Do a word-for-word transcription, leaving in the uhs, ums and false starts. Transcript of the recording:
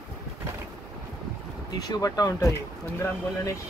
Tissue బట్ట ఉంటుంది, one gram gold అనేసి.